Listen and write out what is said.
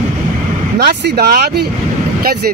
Na cidade, quer dizer,